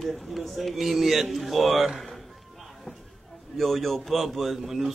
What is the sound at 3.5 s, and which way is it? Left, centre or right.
A man's voice, centre.